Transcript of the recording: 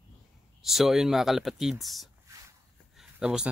So ayun mga kalapatids, tapos na.